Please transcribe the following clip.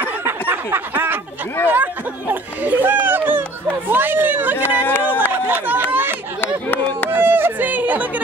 Why you keep looking at you like that's all right? See, he looking.